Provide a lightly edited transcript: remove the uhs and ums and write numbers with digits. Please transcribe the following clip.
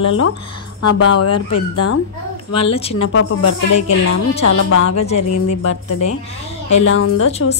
ఆ బావగారు పెద్ద వాళ్ళ చిన్న పాప బర్త్డేకి వెళ్ళాము. చాలా బాగా జరిగింది బర్త్డే. ఎలా ఉందో చూసి.